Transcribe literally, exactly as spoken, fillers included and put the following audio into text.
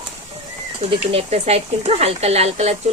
তো দেখুন, একটা সাইড কিন্তু হালকা লাল কালার।